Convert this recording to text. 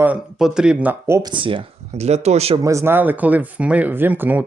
Потрібна опція для того, щоб ми знали, коли ми ввімкнути.